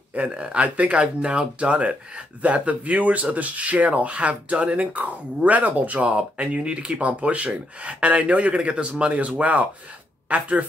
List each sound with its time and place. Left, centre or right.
0.1 s speech: right